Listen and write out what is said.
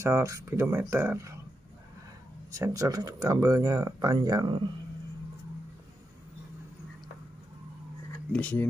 Speedometer, sensor kabelnya panjang. Di sini.